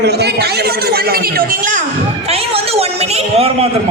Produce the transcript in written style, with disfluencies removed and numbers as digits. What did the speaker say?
Time வந்து 1 minute, ஓகேங்களா? Time வந்து 1 மினிட். ஓரமா வந்துருமா.